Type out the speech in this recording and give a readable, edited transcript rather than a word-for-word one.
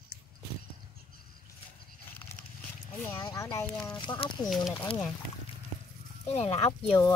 Cả nhà ơi, ở đây có ốc nhiều nè cả nhà. Cái này là ốc dừa.